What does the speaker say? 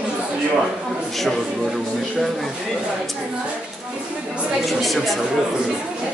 Еще раз говорю, уникальный. В общем, всем советую.